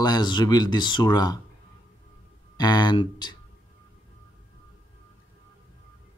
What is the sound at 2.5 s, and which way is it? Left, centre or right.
Speech, centre.